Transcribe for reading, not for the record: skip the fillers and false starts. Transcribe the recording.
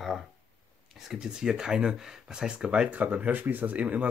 Es gibt jetzt hier keine, was heißt Gewalt, gerade beim Hörspiel ist das eben immer